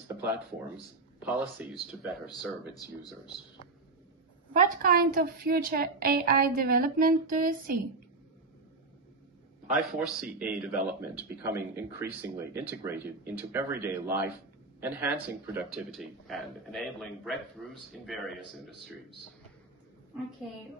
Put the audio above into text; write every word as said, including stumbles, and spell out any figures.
The platform's policies to better serve its users. What kind of future A I development do you see? I foresee A I development becoming increasingly integrated into everyday life, enhancing productivity and enabling breakthroughs in various industries. Okay.